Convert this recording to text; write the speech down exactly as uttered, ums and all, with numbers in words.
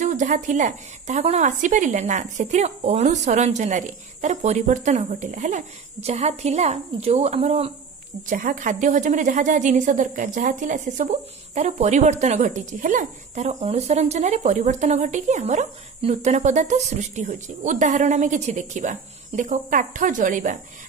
ଯୋଉ ଯାହା ଥିଲା ତାହା କ'ଣ ଆସିପାରିଲା ନା, ସେଥିରେ ଅଣୁ ସଂରଚନାରେ ତାର ପରିବର୍ତ୍ତନ ଘଟିଲା। ହେଲା, ଯାହା ଥିଲା, ଯୋଉ ଆମର ଯାହା ଖାଦ୍ୟ ହଜମରେ ଯାହା ଯାହା ଜିନିଷ ଦରକାର, ଯାହା ଥିଲା, ସେସବୁ ତାର ପରିବର୍ତ୍ତନ ଘଟିଛି। ହେଲା, ତାର ଅଣୁସଂରଚନାରେ ପରିବର୍ତ୍ତନ ଘଟିକି ଆମର ନୂତନ ପଦାର୍ଥ ସୃଷ୍ଟି ହୋଇଛି। ଉଦାହରଣ ଆମେ କିଛି ଦେଖିବା। ଦେଖ, କାଠ ଜଳିବା।